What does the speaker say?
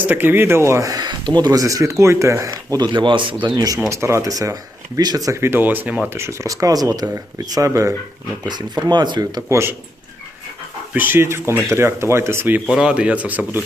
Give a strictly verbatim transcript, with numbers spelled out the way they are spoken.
Ось таке відео. Тому, друзі, слідкуйте. Буду для вас в дальнішому старатися більше цих відео знімати, щось розказувати від себе, якусь інформацію. Також пишіть в коментарях, давайте свої поради, я це все буду.